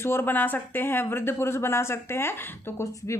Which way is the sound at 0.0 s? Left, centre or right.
Left.